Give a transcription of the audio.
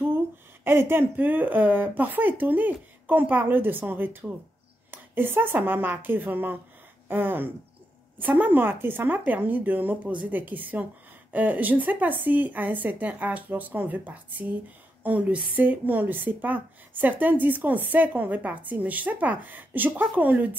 Elle était un peu parfois étonnée qu'on parle de son retour. Et ça, ça m'a marqué vraiment. Ça m'a marqué, ça m'a permis de me poser des questions. Je ne sais pas si à un certain âge, lorsqu'on veut partir, on le sait ou on ne le sait pas. Certains disent qu'on sait qu'on veut partir, mais je ne sais pas. Je crois qu'on le dit.